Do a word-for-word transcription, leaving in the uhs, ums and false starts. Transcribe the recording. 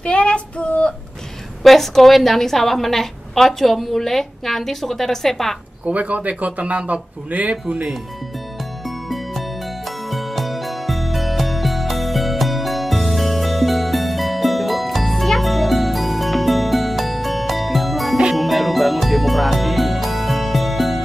Beres, Bu. Wes kowe ndang ning sawah meneh. Aja mulih nganti sukete resik, Pak. Kowe kok tega tenan to, Bune, Bune. Siap, Bu. Bu melu bangun demokrasi.